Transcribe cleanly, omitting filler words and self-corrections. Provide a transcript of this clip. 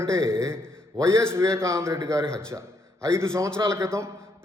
అంటే వైఎస్ వివేకానంద రెడ్డి గారి హత్య 5 సంవత్సరాల క్రితం.